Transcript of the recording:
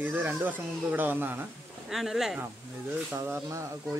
ഇത് 2 വർഷം മുമ്പ് ഇവിടെ വന്നതാണ്. ആണല്ലേ? ഇത് സാധാരണ കോഴി.